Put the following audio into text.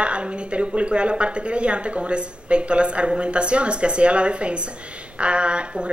Al Ministerio Público y a la parte querellante con respecto a las argumentaciones que hacía la defensa con